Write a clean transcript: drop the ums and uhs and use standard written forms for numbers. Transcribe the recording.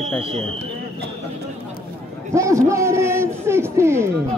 Tashi. First 1 and 16.